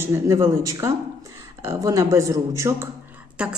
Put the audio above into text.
Невеличка, вона без ручок. Так.